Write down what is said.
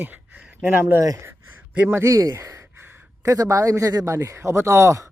แนะนำเลย พิมพ์มาที่ เทศบาลเอ้ยไม่ใช่เทศบาลดิอบต.